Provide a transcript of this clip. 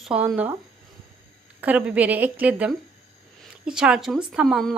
Soğanı, karabiberi ekledim. İç harcımız tamamlandı.